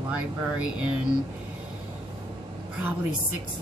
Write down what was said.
Library in probably 6